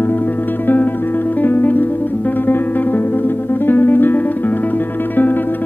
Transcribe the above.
(no speech)